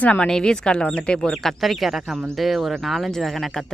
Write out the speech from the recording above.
நம்ம நேவிஸ் கார்டில் வந்துட்டு இப்போ ஒரு கத்தரிக்காய் ரகம் வந்து ஒரு 4-5 வகையான.